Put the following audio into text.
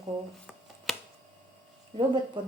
Любить.